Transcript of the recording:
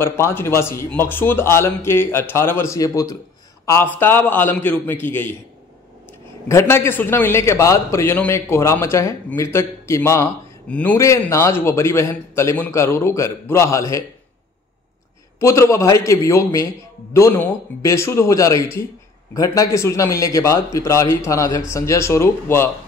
5 निवासी मकसूद आलम के 18 वर्षीय पुत्र आफ्ताब आलम के रूप में की गई है। घटना की सूचना मिलने के बाद परिजनों में कोहराम मचा है। मृतक की मां नूरे नाज व बड़ी बहन तलेमुन का रो रो कर बुरा हाल है। पुत्र व भाई के वियोग में दोनों बेसुध हो जा रही थी। घटना की सूचना मिलने के बाद पिपराही थानाध्यक्ष संजय स्वरूप व